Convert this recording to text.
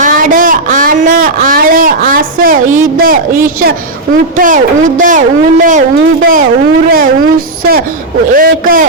आड, आन, आळ, आस, ईद, ईश, उठ, उद, ऊन, उब, उर, उस, एक.